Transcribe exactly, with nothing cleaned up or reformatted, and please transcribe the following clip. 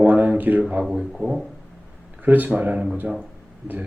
원하는 길을 가고 있고, 그렇지 말라는 거죠. 이제.